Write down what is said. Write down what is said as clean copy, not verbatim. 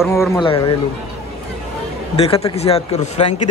वर्मा लगा भाई लोग। देखा था किसी हाथ कर फ्रैंकी।